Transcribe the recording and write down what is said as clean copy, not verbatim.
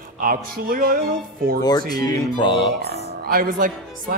Actually, I have 14 props. More. I was like,